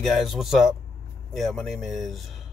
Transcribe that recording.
Guys, what's up? Yeah, my name is